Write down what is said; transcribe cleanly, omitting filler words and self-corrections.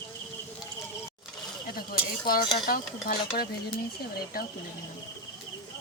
দেখো, এই পরোটাটাও খুব ভালো করে ভেজে নিয়েছি, এবার এটাও তুলে নিলাম।